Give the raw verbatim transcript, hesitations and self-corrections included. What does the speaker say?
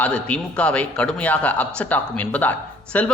அது திமுகவை கடுமையாக அப்செட் ஆக்கும் என்பதால் செல்வ.